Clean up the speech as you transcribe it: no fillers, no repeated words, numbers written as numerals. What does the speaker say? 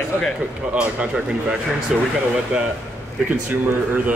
Okay. Contract manufacturing. So we kind of let the consumer or